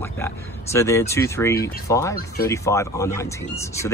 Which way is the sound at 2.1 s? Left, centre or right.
Left.